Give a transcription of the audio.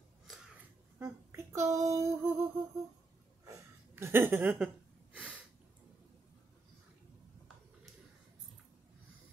Pico.